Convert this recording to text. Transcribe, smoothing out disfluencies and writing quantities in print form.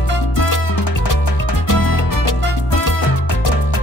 (no speech)